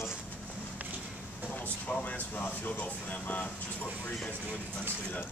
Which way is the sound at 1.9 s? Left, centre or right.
Left.